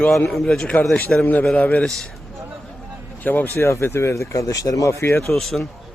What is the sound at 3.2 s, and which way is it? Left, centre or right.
Speech, left.